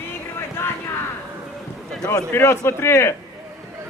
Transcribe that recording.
Вперед, вперед, смотри!